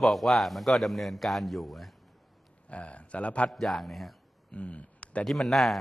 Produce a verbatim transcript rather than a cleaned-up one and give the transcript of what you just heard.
บอกว่ามันก็ดำเนินการอยู่นะ สารพัดอย่างนะฮะ แต่ที่มันน่า